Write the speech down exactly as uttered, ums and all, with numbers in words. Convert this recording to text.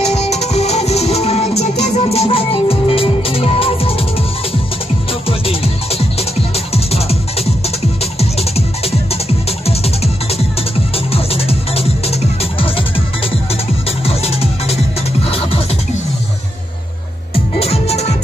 Wacce ta zo ta bar ni.